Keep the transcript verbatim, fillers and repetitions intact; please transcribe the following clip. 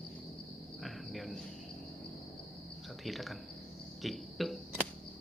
อ่ะเดี๋ยว สาธิตแล้วกัน จิกปึ๊บ